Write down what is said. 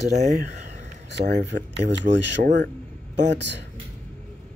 Today. Sorry if it was really short, but.